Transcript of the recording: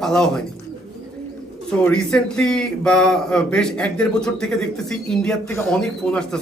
পালাও হয়নি। So recently বা বেশ 1-1.5 বছর থেকে দেখতেছি ইন্ডিয়ার থেকে অনেক ফোন আসতেছে।